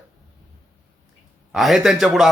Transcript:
आहे त्यांच्या पुढे.